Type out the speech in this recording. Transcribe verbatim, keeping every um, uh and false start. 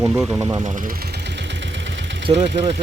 കൊണ്ടുപോയിട്ടുണ്ടെന്നാണ് പറഞ്ഞത്. ചെറുക ചെറുക.